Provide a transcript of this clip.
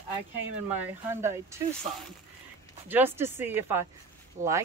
I came in my Hyundai Tucson just to see if I like.